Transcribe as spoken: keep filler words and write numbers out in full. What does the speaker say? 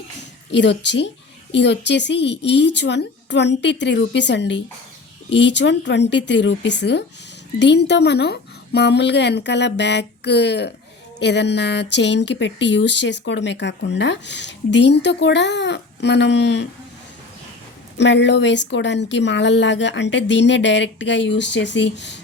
ఇది వచ్చి ఇది వచ్చేసి each one twenty three rupees అండి. Each one twenty three rupees. దీంతో మనం మామూలుగా వెనకాల బ్యాక్ ఏదన్నా చైన్కి పెట్టి యూస్ చేసుకోవడమే కాకుండా దీంతో కూడా మనం మెడలో వేసుకోవడానికి మాలల్లాగా, అంటే దీన్నే డైరెక్ట్గా యూస్ చేసి.